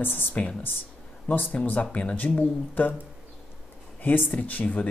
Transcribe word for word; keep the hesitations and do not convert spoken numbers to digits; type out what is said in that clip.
Essas penas? Nós temos a pena de multa restritiva.